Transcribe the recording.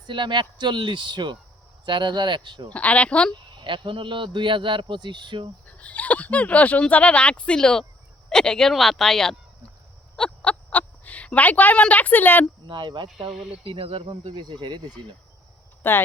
ছিলাম 4100, 4100। আর এখন? এখন হলো 2000, 2500। রসুন চারা রাখছিল এগের মাথায় আর। ভাই কয় মন রাখছিলেন? নাই ভাই, তাও বলে 3000 পর্যন্ত বেশি সেরে দিছিল। তাই।